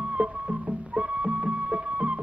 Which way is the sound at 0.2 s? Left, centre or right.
Right.